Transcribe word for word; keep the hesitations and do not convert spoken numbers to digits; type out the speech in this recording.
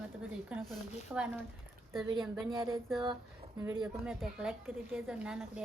તો બધું ઘણું ખરું શીખવાનું. તો વિડીયો બન્યા રહેજો ને વિડીયો ગમે તો એક લાઈક કરી દેજો. નાનકડી.